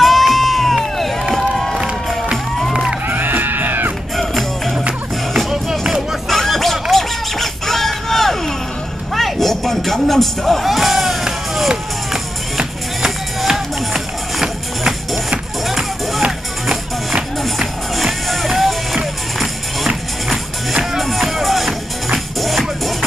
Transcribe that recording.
Oppan Gangnam Style.